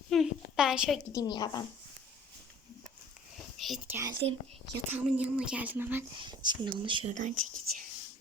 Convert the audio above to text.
Hı, ben şöyle gideyim ya ben. Evet, geldim. Yatağımın yanına geldim hemen. Şimdi onu şuradan çekeceğim.